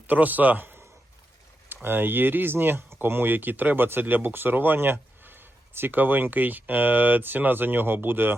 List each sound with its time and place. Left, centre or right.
0.1 s a man's voice: right